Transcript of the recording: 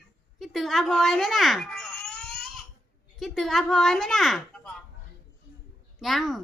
คิดถึงอาพลอยไหมน่ะ คิดถึงอาพลอยไหมน่ะ ยัง